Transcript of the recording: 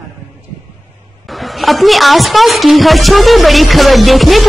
अपने आसपास की हर छोटी बड़ी खबर देखने के।